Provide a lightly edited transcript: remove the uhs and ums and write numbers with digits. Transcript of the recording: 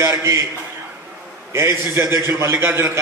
గారికి, ఏఐసిసి అధ్యక్షులు మల్లికార్జున.